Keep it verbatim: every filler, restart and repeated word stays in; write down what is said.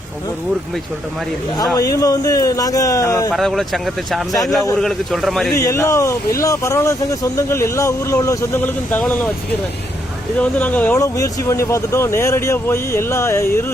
ஒவ்வொரு ஊருக்கும் போய் சொல்ற மாதிரி இருக்கீங்களா? ஆமா, இனிமே வந்து நாங்க நம்ம பரதகுல சங்கத்தை சார்ந்த எல்லா ஊர்களுக்கும் சொல்ற மாதிரி இது எல்லா எல்லா பரவல சங்க சொந்தங்கள், எல்லா ஊர்ல உள்ள சொந்தங்களுக்கும் தகவலை நான் வச்சுக்கிறேன். இதை வந்து நாங்கள் எவ்வளோ முயற்சி பண்ணி பார்த்துட்டோம். நேரடியாக போய் எல்லா இரு.